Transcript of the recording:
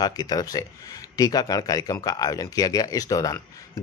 की तरफ से टीकाकरण कार्यक्रम का आयोजन किया गया। इस दौरान।